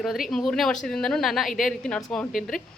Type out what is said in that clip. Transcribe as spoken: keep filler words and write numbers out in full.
ಇರೋದ್ರಿ. ಮೂರನೇ ವರ್ಷದಿಂದನೂ ನಾನು ಇದೇ ರೀತಿ ನಡ್ಸ್ಕೊಂಡು ಹೊಂಟೀನಿ ರೀ.